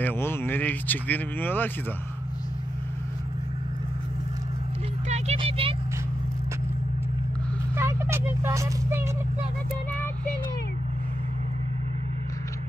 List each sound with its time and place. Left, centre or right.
0.0 s speech: centre
5.0 s vehicle: right
7.7 s a sound: centre